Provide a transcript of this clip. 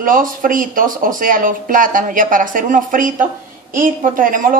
Los fritos, o sea, los plátanos ya para hacer unos fritos. Y pues tenemos los